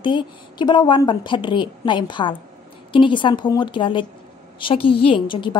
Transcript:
Ki balawan ban phedre na Imphal. Kini kisan phongut kila let shaki yeng jong ki.